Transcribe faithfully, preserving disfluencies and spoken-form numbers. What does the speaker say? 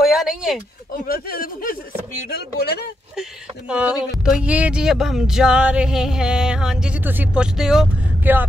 नहीं है। स्पीड बोले ना। तो ये जी अब हम जा रहे हैं। हाँ जी जी, तुसी पुछते हो कि।